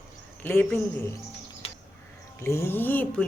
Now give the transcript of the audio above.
లేపింది. లేయి.